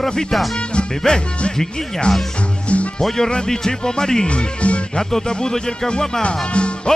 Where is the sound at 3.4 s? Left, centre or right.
Centre.